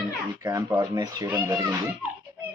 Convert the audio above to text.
ఈ camp organise చేయడం జరిగింది.